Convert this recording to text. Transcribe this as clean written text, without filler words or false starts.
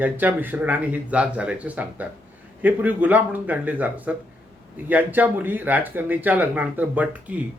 यांच्या मिश्रणाने ही जात झाल्याचे सांगतात. हे पूर्वी गुलाम म्हणून गणले जात असत. यांच्या मुली राजकन्येच्या लग्नानंतर बटकी.